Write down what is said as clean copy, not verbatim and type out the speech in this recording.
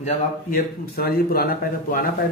जब आप ये समझिए पुराना पाइप है, पुराना पाइप।